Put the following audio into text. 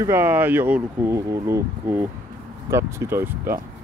Hyvää joulukuu luku 12.